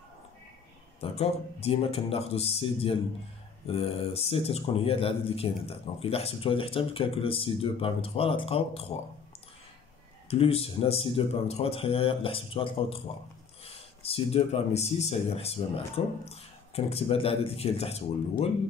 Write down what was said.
D'accord؟ ديما كناخدو C ديال C تتكون هي هاد العدد اللي كاين هنا. Donc الا حسبتو هادي حتى بال calculatrice، C 2 parmi 3 غتلقاو 3، plus هنا C 2 parmi 3 هي الا حسبتوها تلقاو 3. C 2 parmi 6 هي نحسبها معكم. كنكتب هاد العدد اللي كاين تحت هو الأول.